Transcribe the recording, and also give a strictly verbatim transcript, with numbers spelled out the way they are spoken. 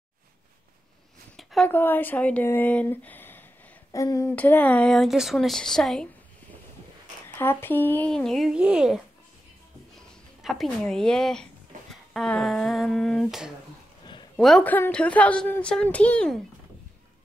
Hi guys, how you doing? And today I just wanted to say Happy New Year. Happy New Year and welcome two thousand seventeen.